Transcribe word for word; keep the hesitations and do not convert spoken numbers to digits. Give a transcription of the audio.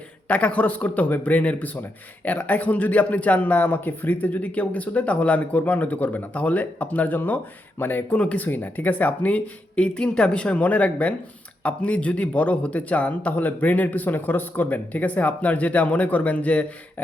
টাকা খরচ করতে হবে ব্রেনের পিছনে। আর এখন যদি আপনি চান না আমাকে ফ্রিতে যদি কেউ কিছু দেয় তাহলে আমি করবো, আর নয়তো করবে না, তাহলে আপনার জন্য মানে কোনো কিছুই না, ঠিক আছে? আপনি এই তিনটা বিষয় মনে রাখবেন। আপনি যদি বড় হতে চান তাহলে ব্রেনের পিছনে খরচ করবেন, ঠিক আছে? আপনার যেটা মনে করবেন যে।